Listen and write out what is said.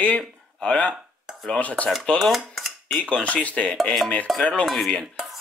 Y ahora lo vamos a echar todo y consiste en mezclarlo muy bien.